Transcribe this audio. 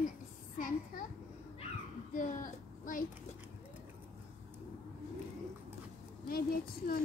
Center, the like maybe it's not.